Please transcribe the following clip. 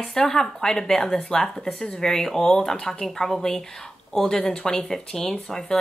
I still have quite a bit of this left, but this is very old. I'm talking probably older than 2015, so I feel